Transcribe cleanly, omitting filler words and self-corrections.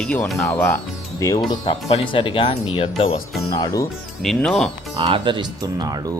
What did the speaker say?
ఉన్నావా? దేవుడు తప్పనిసరిగా నీ యొద్ద వస్తున్నాడు, నిన్ను ఆదరిస్తున్నాడు.